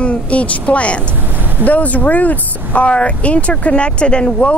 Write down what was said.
Each plant. Those roots are interconnected and woven.